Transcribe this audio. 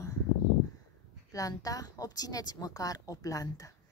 planta, obțineți măcar o plantă.